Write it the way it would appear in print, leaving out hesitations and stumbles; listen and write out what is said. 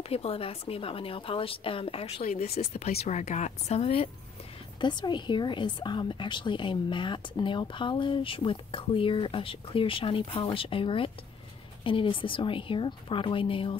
People have asked me about my nail polish. Actually, this is the place where I got some of it. This right here is actually a matte nail polish with clear shiny polish over it. And it is this one right here, Broadway Nails.